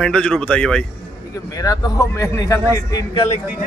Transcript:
Handle जरूर बताइए भाई। ठीक है, मेरा तो मैं नहीं जानता, इनका लिख दीजिए।